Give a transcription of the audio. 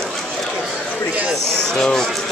Pretty cool. So.